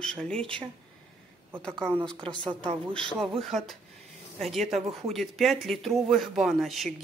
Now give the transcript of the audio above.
Наша лечо. Вот такая у нас красота вышла. Выход где-то выходит 5 литровых баночек.